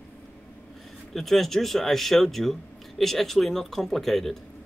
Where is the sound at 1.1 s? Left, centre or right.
Centre.